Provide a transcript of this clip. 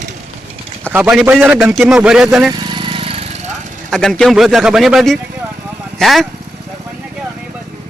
આ ખબર નહીં પડી તને? ગંદકીમાં ઉભો રહ્યો તને? આ ગંદકીમાં ઉભો તને ખબર નહીં પડતી? હે?